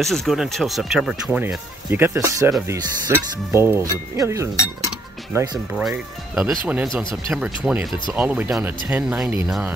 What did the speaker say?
This is good until September 20th. You got this set of these 6 bowls. You know, these are nice and bright. Now this one ends on September 20th. It's all the way down to $10.99.